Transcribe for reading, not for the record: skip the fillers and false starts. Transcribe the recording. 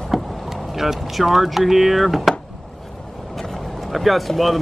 Got the charger here. I've got some other